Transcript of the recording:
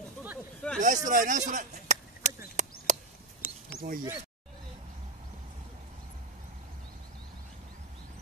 ナイストライ、ナイストライ。もういいや。